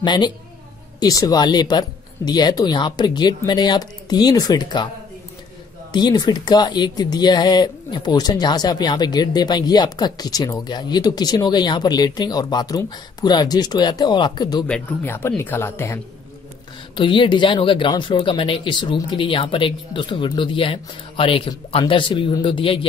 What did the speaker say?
मैंने इस वाले पर दिया है। तो यहाँ पर गेट मैंने यहाँ 3 फीट का एक दिया है पोर्शन, जहां से आप यहाँ पे गेट दे पाएंगे। ये आपका किचन हो गया, ये तो किचन हो गया। यहाँ पर लेटरिन और बाथरूम पूरा एडजस्ट हो जाता है और आपके 2 बेडरूम यहाँ पर निकल आते हैं। तो ये डिजाइन हो गया ग्राउंड फ्लोर का। मैंने इस रूम के लिए यहाँ पर एक दोस्तों विंडो दिया है और एक अंदर से भी विंडो दिया है। ये।